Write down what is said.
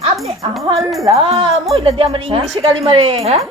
আপনি আল্লাহ, মহিলা দিয়ে আমার ইংলিশে গালি মারে। হ্যাঁ?